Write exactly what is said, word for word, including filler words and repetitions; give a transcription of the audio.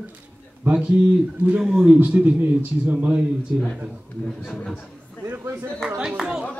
बाँकी ऊ र म उस्तै देख्ने चिजमा मलाई चाहिँ लाग्दैन ऊ र म सेम।